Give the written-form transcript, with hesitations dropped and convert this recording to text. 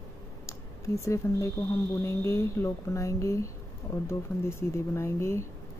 तीसरे फंदे को हम बुनेंगे, लॉक बनाएंगे और 2 फंदे सीधे बनाएंगे।